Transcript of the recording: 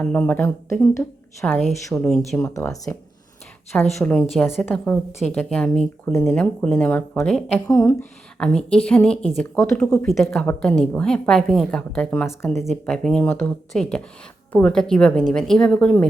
লম্বাটা হতে কিন্তু 16.5 ইঞ্চি মতো আছে, 16.5 ইঞ্চি আছে। তারপর হচ্ছে এটাকে আমি খুলে নিলাম। খুলে নেওয়ার পরে এখন আমি এখানে এই যে কতটুকু ফিতার কাপড়টা নিব, হ্যাঁ, পাইপিংয়ের কাপড়টা মাঝখান দিয়ে যে পাইপিংয়ের মতো হচ্ছে, এটা পুরোটা কীভাবে নেবেন, এইভাবে করে।